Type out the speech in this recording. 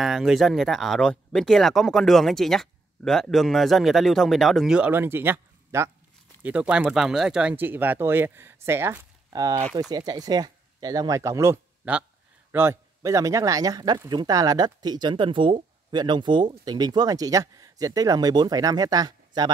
Người dân người ta ở rồi. Bên kia là có một con đường anh chị nhá. Đó, đường dân người ta lưu thông bên đó, đường nhựa luôn anh chị nhá. Đó. Thì tôi quay một vòng nữa cho anh chị và tôi sẽ chạy xe chạy ra ngoài cổng luôn. Đó. Rồi, bây giờ mình nhắc lại nhá, đất của chúng ta là đất thị trấn Tân Phú, huyện Đồng Phú, tỉnh Bình Phước anh chị nhá. Diện tích là 14,5 hecta.